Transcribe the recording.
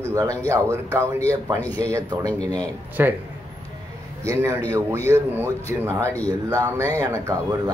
விளங்கி அவருக்காக வேண்டிய பணி செய்ய தொடங்கினேன். சரி. என்னுடைய உயிர் மூச்சு நாடி எல்லாமே எனக்கு அவர் தான்.